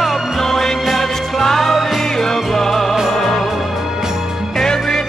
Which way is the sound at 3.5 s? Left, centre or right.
Centre.